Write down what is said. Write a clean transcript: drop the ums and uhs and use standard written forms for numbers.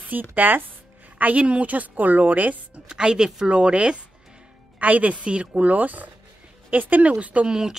Citas, hay en muchos colores, hay de flores, hay de círculos. Este me gustó mucho.